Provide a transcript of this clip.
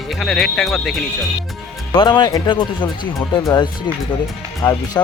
এখানে রেটটা একবার দেখে নিই চলো। এবার আমরা এন্টার করতে চলেছি হোটেল রাজশ্রীর ভিতরে, আর বিশাল।